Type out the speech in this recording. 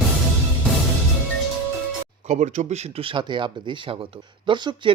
খবর 24 ইন্টুর সাথে আপনাদের স্বাগত। দর্শক,